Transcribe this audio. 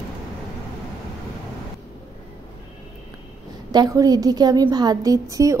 দেখো রিদ্ধিকে আমি ভাত দিচ্ছি।